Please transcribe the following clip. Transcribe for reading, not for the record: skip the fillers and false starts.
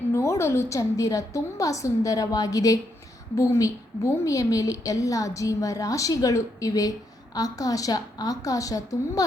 ನೋಡಲು ಚಂದಿರ ತುಂಬ ಸುಂದರವಾಗಿದೆ. ಭೂಮಿ, ಭೂಮಿಯ ಮೇಲೆ ಎಲ್ಲ ಜೀವರಾಶಿಗಳು ಇವೆ. ಆಕಾಶ, ಆಕಾಶ ತುಂಬ.